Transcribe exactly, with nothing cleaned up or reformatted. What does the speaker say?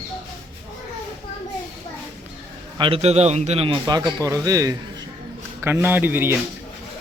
அடுத்ததாக வந்து நம்ம பார்க்க போகிறது கண்ணாடி விரியன்.